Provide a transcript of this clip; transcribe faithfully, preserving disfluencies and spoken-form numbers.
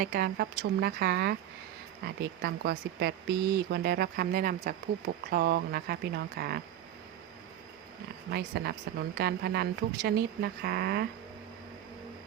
ในการรับชมนะคะ เด็กต่ำกว่า สิบแปด ปี ควรได้รับคำแนะนำจากผู้ปกครองนะคะ พี่น้องค่ะ ไม่สนับสนุนการพนันทุกชนิดนะคะ